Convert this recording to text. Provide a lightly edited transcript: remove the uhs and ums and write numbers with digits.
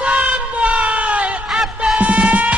Boy.